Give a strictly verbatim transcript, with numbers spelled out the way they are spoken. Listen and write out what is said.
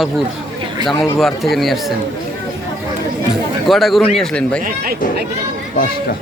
জামালপুর জামালপুর হাট থেকে নিয়ে আসছেন। কয়টা গরু নিয়ে আসলেন ভাই? পাঁচটা।